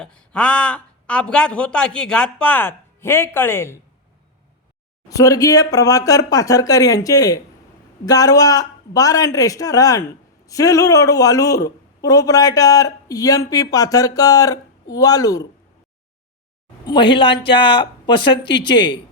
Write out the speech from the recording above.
हा अपघात होता की घातपात हे कळेल. स्वर्गीय प्रभाकर पाथरकर यांचे गारवा bar and restaurant, Selu road, Walur. Proprietor MP Patharkar, Walur. महिलांच्या पसंतीचे.